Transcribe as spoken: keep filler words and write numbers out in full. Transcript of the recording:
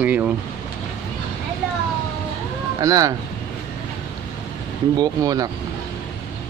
Ngayon. Hello. Ana. Yung buhok mo, nak.